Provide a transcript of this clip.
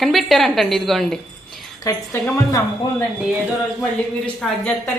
పక్కన పెట్టారంటండి. ఇదిగోండి. ఖచ్చితంగా మాకు నమ్మకం ఉందండి, ఏదో రోజు మళ్ళీ మీరు స్టార్ట్ చేస్తారు.